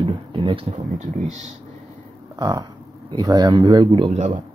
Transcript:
The next thing for me to do is, if I am a very good observer,